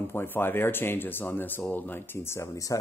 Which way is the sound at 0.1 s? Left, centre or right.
Left.